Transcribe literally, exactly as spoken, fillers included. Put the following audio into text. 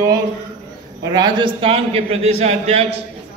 और राजस्थान के प्रदेशाध्यक्ष।